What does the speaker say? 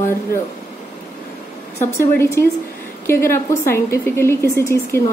और सबसे बड़ी चीज़ कि अगर आपको साइंटिफिकली किसी चीज़ की